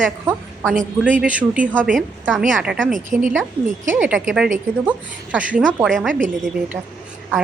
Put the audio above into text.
দেখো অনেকগুলোই বেশ রুটি হবে। তো আমি আটাটা মেখে নিলাম, মেখে এটাকে এবার রেখে দেবো, শাশুড়ি মা পরে আমায় বেলে দেবে এটা। আর